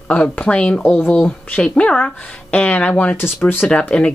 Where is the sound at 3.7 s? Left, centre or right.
Centre.